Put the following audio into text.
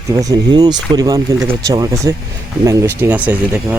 দেখতে পাচ্ছেন হিউজ পরিমাণ কিন্তু হচ্ছে আমার কাছে ম্যাঙ্গোস্টিন আছে। যে দেখেন।